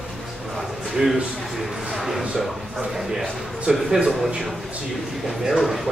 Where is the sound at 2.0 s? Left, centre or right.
Centre.